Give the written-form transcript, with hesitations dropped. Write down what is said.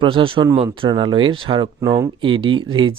প্রশাসন মন্ত্রণালয়ের স্মারক নং AD রেজ।